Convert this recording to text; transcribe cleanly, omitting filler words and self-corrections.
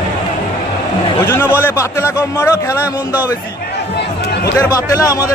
ওই জন্য বলে বাতেলা কম মারো, খেলায় মন দাও বেশি। ওদের বাতেলা, আমাদের।